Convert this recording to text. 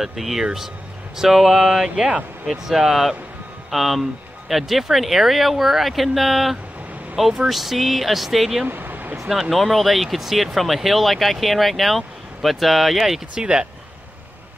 The years. So yeah, it's a different area where I can oversee a stadium. It's not normal that you could see it from a hill like I can right now, but yeah, you can see that.